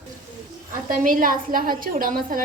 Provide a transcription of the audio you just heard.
आता मी लास्टला हा चिवडा मसाला.